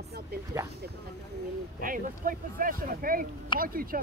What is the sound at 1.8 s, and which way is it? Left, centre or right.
A man's voice, right.